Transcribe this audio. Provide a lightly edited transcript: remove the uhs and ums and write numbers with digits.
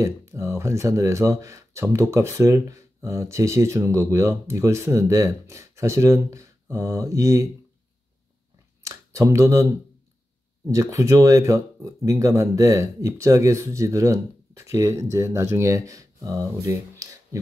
환산을 해서 점도값을 제시해 주는 거고요. 이걸 쓰는데 사실은 이 점도는 이제 구조에 민감한데 입자 계수지들은 특히 이제 나중에 우리